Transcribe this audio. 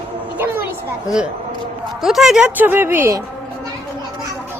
এটা মরিচ। কোথায় যাচ্ছ বেবি?